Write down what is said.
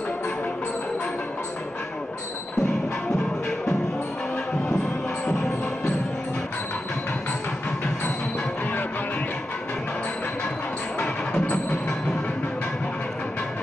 (no speech)